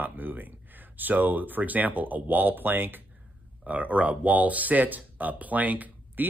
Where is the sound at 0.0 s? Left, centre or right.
Right.